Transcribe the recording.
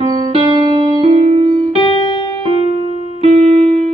(no speech)